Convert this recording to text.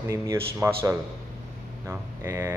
Gastrocnemius muscle, no?